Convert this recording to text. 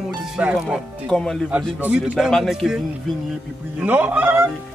Modifye. Kòman levanjil update la? E pa nèk vini epi priye Non. Epi m ale.